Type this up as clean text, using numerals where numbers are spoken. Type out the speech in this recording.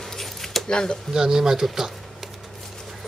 ランド。じゃあ2枚取った。